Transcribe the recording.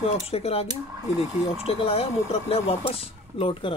Obstacle आ गया, ये देखिए ऑब्स्टेकल आया, मोटर अपने आप वापस लौट कर।